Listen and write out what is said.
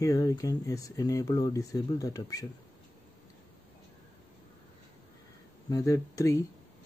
Here you can enable or disable that option. Method 3.